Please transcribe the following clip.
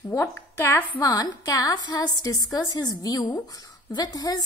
What Calf 1, Calf has discussed his view with his